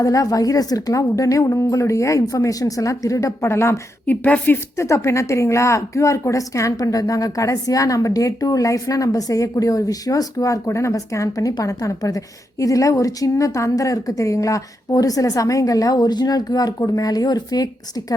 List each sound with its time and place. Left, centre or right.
0.0 s speech: left
4.0 s a woman's voice: left
4.8 s a woman's voice: left